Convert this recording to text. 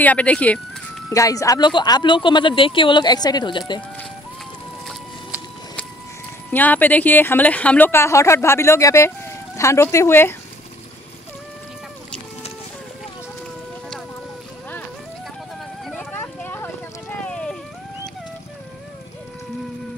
यहाँ पे देखिए गाइस, आप लोग को मतलब देख के वो लोग एक्साइटेड हो जाते हैं। यहाँ पे देखिए हम लोग का हॉट हॉट भाभी लोग यहाँ पे धान रोपते हुए।